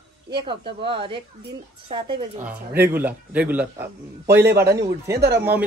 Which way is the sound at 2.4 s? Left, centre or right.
Centre.